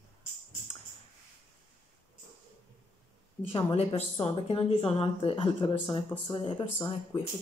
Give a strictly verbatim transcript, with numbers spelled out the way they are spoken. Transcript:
Diciamo le persone, perché non ci sono altre, altre persone, posso vedere persone qui.